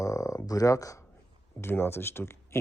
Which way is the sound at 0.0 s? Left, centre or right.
Left.